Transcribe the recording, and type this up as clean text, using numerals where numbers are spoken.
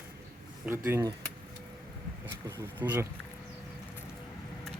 Людині. Я ж кажу, дуже.